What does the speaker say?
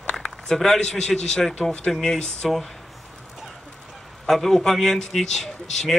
Zebraliśmy się dzisiaj tu, w tym miejscu, aby upamiętnić śmierć.